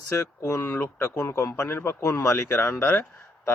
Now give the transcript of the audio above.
কোন লোকটা কোন কোম্পানির বা কোন মালিকের আন্ডারে।